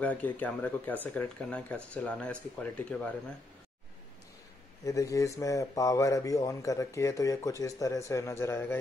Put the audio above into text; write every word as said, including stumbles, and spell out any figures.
कि कैमरा को कैसे कनेक्ट करना है, कैसे चलाना है, इसकी क्वालिटी के बारे में। ये देखिए, इसमें पावर अभी ऑन कर रखी है तो ये कुछ इस तरह से नज़र आएगा।